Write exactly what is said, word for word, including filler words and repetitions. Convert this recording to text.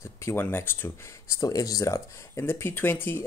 The P one Max two still edges it out. And the P twenty,